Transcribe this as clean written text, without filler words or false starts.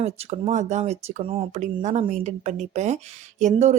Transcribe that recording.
வச்சுக்கணுமோ அதுதான் வச்சுக்கணும் அப்படின்னு தான் நான் மெயின்டைன் பண்ணிப்பேன். எந்த ஒரு